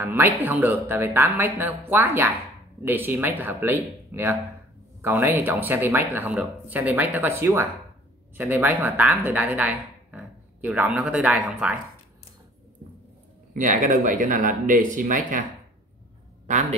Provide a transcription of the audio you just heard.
Mét thì không được, tại vì 8 mét nó quá dài, decimet là hợp lý. Được. Còn nếu như chọn cm là không được, cm nó có xíu à, cm mà 8 từ đây tới đây, chiều rộng nó có tới đây là không phải. Như vậy cái đơn vị chỗ này là decimet ha, 8.